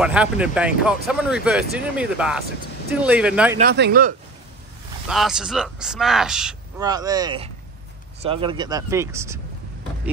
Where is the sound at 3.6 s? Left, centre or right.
Right.